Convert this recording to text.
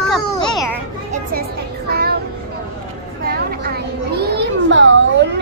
Up there, it says a clown on Nemo.